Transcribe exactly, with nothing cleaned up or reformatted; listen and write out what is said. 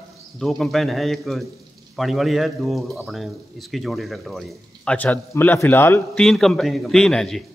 दो कंपेन है, एक पानी वाली है, दो अपने इसकी John Deere tractor वाली है। अच्छा, मतलब फिलहाल तीन कंपेन तीन है जी।